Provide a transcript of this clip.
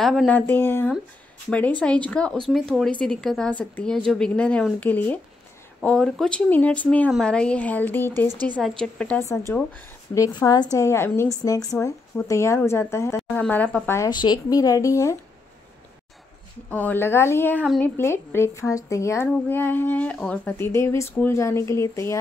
बनाते हैं हम बड़े साइज का, उसमें थोड़ी सी दिक्कत आ सकती है जो बिगनर है उनके लिए। और कुछ ही मिनट्स में हमारा ये हेल्दी टेस्टी सा चटपटा सा जो ब्रेकफास्ट है या इवनिंग स्नैक्स है वो तैयार हो जाता है। हमारा पपाया शेक भी रेडी है और लगा ली है हमने प्लेट। ब्रेकफास्ट तैयार हो गया है और पतिदेव भी स्कूल जाने के लिए तैयार।